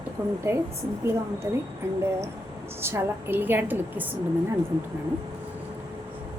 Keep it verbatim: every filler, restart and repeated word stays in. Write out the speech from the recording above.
కట్టుకుంటే సింపుల్గా ఉంటుంది అండ్ చాలా ఎలిగాంట్ లుక్ ఇస్తుంటుందని అనుకుంటున్నాను.